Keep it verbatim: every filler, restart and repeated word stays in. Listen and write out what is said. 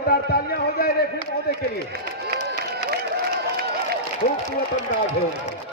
जोरदार तालियां हो जाए रेफरी महोदय के लिए। खूबसूरत अंदाज है उनका।